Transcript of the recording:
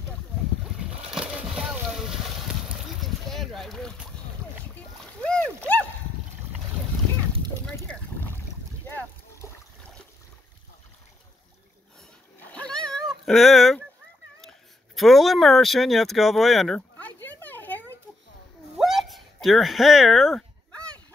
You can stand right here. Woo! Woo! Yeah, stand right here. Yeah. Hello. Hello. Full immersion. You have to go all the way under. I did my hair. What? Your hair.